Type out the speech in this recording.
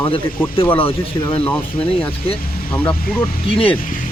আমাদেরকে করতে বলা হয়েছে, সেভাবে নর্মস মেনেই আজকে আমরা পুরো টিনের।